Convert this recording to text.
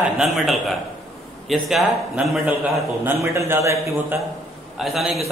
है? Non metal का है। किसका है? नॉन मेटल का है। तो नॉन मेटल ज्यादा एक्टिव होता है। ऐसा नहीं कि।